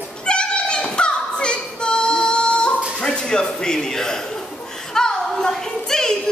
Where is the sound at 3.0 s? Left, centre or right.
Centre.